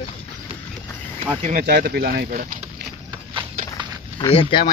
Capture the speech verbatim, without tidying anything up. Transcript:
आखिर में चाय तो पिलाना ही पड़ा। ये क्या।